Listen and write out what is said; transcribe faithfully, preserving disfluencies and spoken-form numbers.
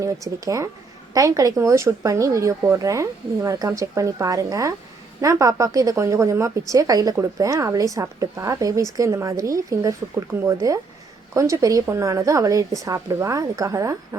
வச்சுருக்கேன். டைம் கிடைக்கும் போது ஷூட் பண்ணி வீடியோ போடுறேன். நீங்கள் மறக்காமல் செக் பண்ணி பாருங்கள். நான் பாப்பாவுக்கு இதை கொஞ்சம் கொஞ்சமாக பிச்சு கையில் கொடுப்பேன், அவளே சாப்பிட்டுப்பா. பேபிஸ்க்கு இந்த மாதிரி ஃபிங்கர் ஃபுட் கொடுக்கும்போது கொஞ்சம் பெரிய பொண்ணானதும் அவளே எடுத்து சாப்பிடுவா. அதுக்காக தான்.